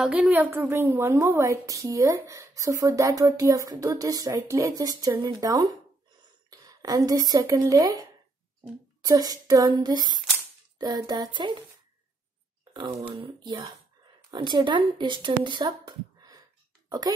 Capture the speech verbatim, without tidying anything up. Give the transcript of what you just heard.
Again we have to bring one more white here. So for that, what you have to do, this right layer, just turn it down, and this second layer, just turn this uh, that side. Uh, one, yeah. Once you're done, just turn this up. Okay.